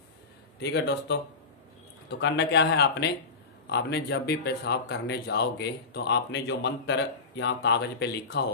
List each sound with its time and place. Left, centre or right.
0.6 s speech: left